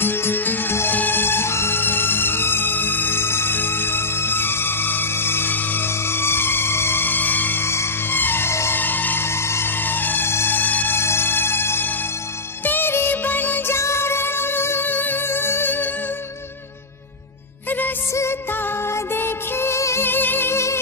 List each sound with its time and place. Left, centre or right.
0.0 s music: left
7.6 s music: left
8.7 s music: left
11.0 s music: left
17.6 s music: left
18.9 s music: left
20.1 s music: left